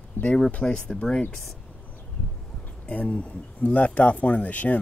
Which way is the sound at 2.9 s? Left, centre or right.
Left.